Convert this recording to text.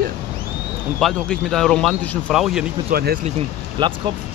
Und bald hocke ich mit einer romantischen Frau hier, nicht mit so einem hässlichen Glatzkopf.